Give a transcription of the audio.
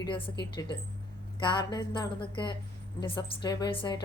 വീഡിയോസൊക്കെ ഇട്ടിട്ട്. കാരണം എന്താണെന്നൊക്കെ എന്റെ സബ്സ്ക്രൈബേഴ്സായിട്ട്.